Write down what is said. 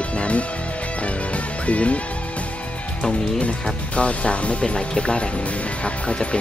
นั้น พื้น ตรงนี้นะครับก็จะไม่เป็นลาย Kevlar แบบนี้นะครับก็จะเป็น